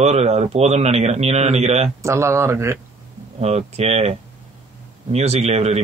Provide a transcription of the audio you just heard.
அது போதும்னு நினைக்கிறேன். நீ என்ன நினைக்கிற? நல்லா தான் இருக்கு. Okay, music library.